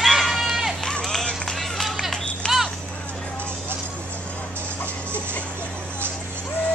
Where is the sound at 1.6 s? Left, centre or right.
Centre.